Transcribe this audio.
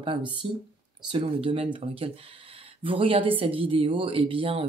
Pas aussi, selon le domaine pour lequel vous regardez cette vidéo, eh bien,